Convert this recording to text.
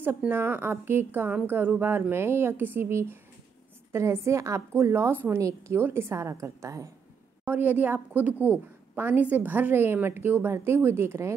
सपना आपके काम कारोबार में या किसी भी तरह से आपको लॉस होने की ओर इशारा करता है। और यदि आप खुद को पानी से भर रहे हैं, मटके को भरते हुए देख रहे हैं।